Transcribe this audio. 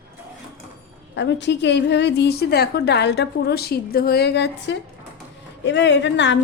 আমি ঠিক এইভাবে দিয়েছি, দেখো ডালটা পুরো সিদ্ধ হয়ে গেছে। এবার এটা নামিয়ে।